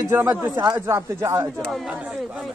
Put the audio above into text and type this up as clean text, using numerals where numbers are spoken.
أجرها ما تدوسي على أجرها، عم تجي على أجرها.